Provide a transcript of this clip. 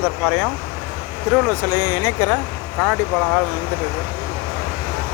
பாறையும் திருவள்ளுவர் சிலையும் இணைக்கிற கண்ணாடி பாலம் வேலை நடந்துட்டு இருக்கு.